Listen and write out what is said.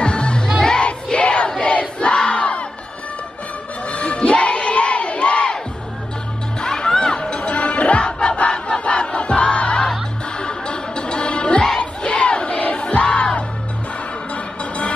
Let's kill this love! Yeah, yeah, yeah, yeah! Ra-pa-pa-pa-pa-pa-pa. Let's kill this love!